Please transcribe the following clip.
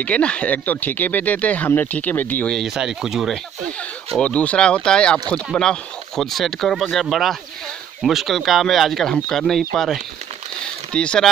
ठीक है ना। एक तो ठेके पे देते, हमने ठेके पे दी हुई है ये सारी खजूरें। और दूसरा होता है आप खुद बनाओ, खुद सेट करो, मगर बड़ा मुश्किल काम है, आजकल हम कर नहीं पा रहे। तीसरा।